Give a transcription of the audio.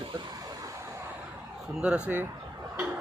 सुंदर असे.